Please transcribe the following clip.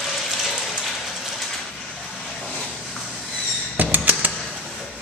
(no speech)